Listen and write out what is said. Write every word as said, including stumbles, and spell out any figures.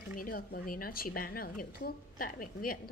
Thì mới được, bởi vì nó chỉ bán ở hiệu thuốc tại bệnh viện.